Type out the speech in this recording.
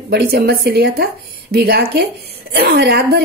बड़ी चम्मच से लिया था भिगा के। रात भर।